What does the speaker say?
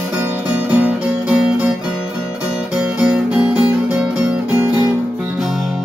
(no speech)